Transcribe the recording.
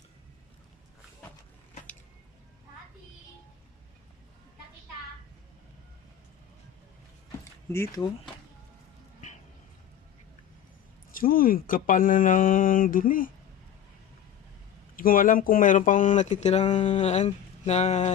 Dito. Chuy, kapal na ng dumi. Hindi ko alam kung mayroon pang natitirang na.